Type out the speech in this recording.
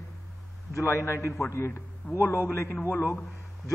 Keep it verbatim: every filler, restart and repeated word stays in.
July nineteen forty eight. वो लोग, लेकिन वो लोग।